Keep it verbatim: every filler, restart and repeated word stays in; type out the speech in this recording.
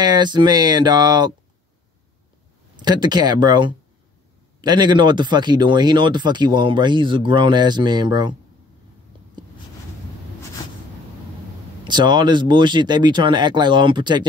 Ass man, dog. Cut the cat, bro. That nigga know what the fuck he doing. He know what the fuck he want, bro. He's a grown-ass man, bro. So all this bullshit, they be trying to act like, oh, I'm protecting.